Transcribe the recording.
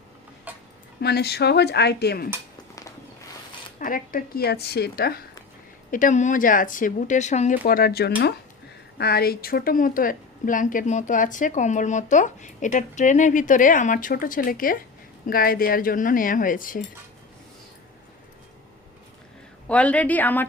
মানে সহজ আইটেম। আর একটা কি আছে, এটা এটা মোজা আছে বুটের সঙ্গে পরার জন্য। আর এই ছোট মতো ব্ল্যাঙ্কেট মতো আছে, কম্বল মতো, এটা ট্রেনের ভিতরে আমার ছোট ছেলেকে গায়ে দেওয়ার জন্য নেওয়া হয়েছে। অলরেডি আমার।